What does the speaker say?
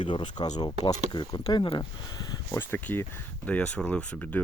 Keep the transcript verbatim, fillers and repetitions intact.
Відео розказував пластикові контейнери, ось такі, де я сверлив собі.